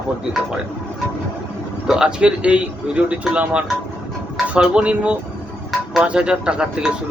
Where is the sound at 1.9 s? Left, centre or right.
Centre.